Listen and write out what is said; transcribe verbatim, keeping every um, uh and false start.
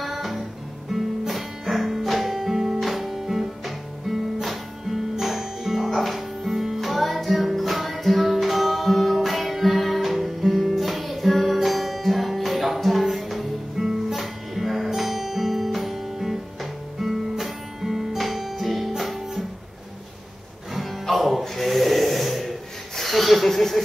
อ่ะโอเค อ่ะ E ต่อครับ คอยจะคอยจะรอเวลา ที่เธอจะเห็นใจ ดีมาก G โอเค